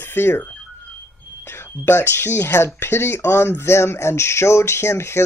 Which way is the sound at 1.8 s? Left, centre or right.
Left.